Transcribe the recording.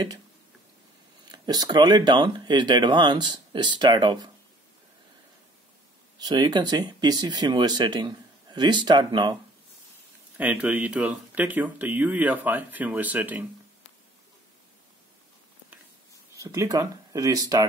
Scroll it down is the advanced startup. So you can see PC firmware setting. Restart now, and it will take you the UEFI firmware setting. So click on restart.